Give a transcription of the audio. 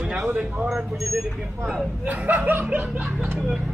Punya lu dari koran, punya dia di kepal.